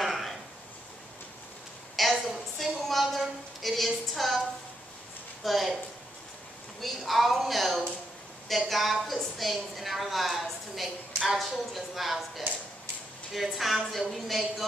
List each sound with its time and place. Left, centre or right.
0.0 s a sound: centre
2.0 s a woman's voice: centre
5.4 s a woman's voice: centre
6.8 s a woman's voice: centre